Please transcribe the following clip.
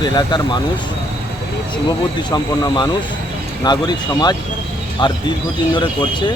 এলাকার মানুষ, শুভবুদ্ধি সম্পন্ন মানুষ, নাগরিক সমাজ আর দীর্ঘদিন ধরে করছে।